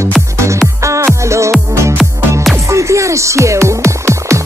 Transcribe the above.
Alo, sunt iarăși eu.